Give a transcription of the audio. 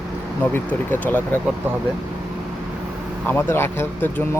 নবীর তরিকায় চলাফেরা করতে হবে। আমাদের আখিরাতের জন্য।